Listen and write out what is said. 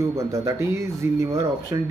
Cube ಅಂತ. That is in your option.